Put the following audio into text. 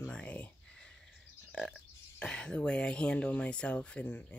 The way I handle myself and